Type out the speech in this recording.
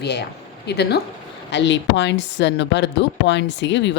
ವ್ಯಯ. ಇದನ್ನು ಅಲ್ಲಿ ಪಾಯಿಂಟ್ಸನ್ನು ಬರೆದು ಪಾಯಿಂಟ್ಸಿಗೆ ವಿವರ.